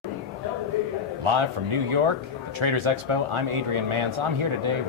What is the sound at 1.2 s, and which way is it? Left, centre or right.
Speech, right.